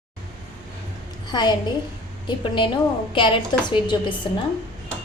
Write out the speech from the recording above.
Hi అండి, ఇప్పుడు నేను క్యారెట్తో స్వీట్ చూపిస్తున్నా.